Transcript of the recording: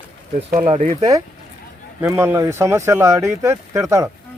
Principal అడిగితే మిమ్మల్ని ఈ సమస్యలు అడిగితే తిడతాడు.